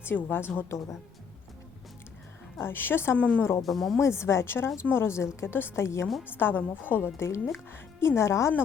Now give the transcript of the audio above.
У вас готове. Що саме ми робимо? Ми з вечора з морозилки достаємо, ставимо в холодильник і на ранок.